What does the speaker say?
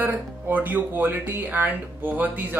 Audio quality and बहुत ही।